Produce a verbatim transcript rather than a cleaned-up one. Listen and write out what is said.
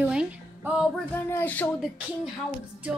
Doing? Uh, we're gonna show the king how it's done.